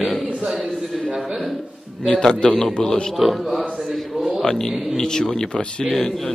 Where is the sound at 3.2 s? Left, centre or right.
Centre.